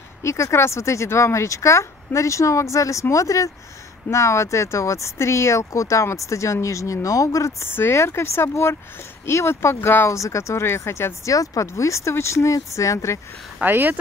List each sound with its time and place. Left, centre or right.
0.2 s speech: left
10.0 s speech: left
11.2 s speech: left
13.6 s speech: right